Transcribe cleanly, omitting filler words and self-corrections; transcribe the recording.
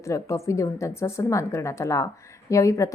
Trophy देऊन त्यांचा सन्मान करण्यात आला. यावेळी.